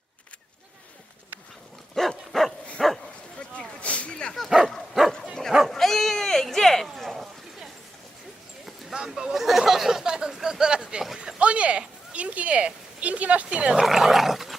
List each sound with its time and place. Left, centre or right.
2.0 s dog: centre
2.8 s bow-wow: centre
3.8 s a sound: left
4.4 s dog: centre
5.5 s sheep: centre
5.7 s cat: centre
6.8 s a sound: centre
9.0 s a sound: centre; by 11.8 s right
12.1 s dog: right
13.8 s dog: centre